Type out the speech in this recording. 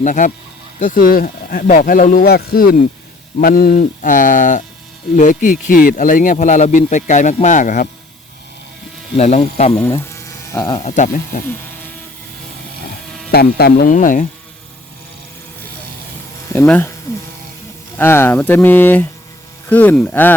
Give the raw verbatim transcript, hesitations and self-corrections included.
นะครับ ก็คือบอกให้เรารู้ว่าคลื่นมันอ่าเหลือกี่ขีดอะไรเงี้ยพอเราเราบินไปไกลมากๆอะครับ ไหนลองต่ำลงนะอ่าอ่าจับไหมจับ ต่ำต่ำลงหน่อย เห็นไหม อ่า มันจะมี คลื่นอ่า